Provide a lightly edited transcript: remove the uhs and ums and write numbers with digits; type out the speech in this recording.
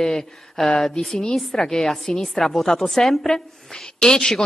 Di sinistra, che a sinistra ha votato sempre e ci.